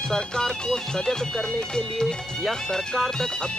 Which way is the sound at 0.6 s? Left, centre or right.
Left.